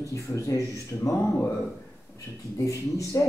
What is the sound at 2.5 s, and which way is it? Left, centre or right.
Speech, left.